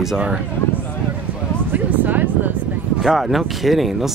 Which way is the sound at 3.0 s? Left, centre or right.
Centre.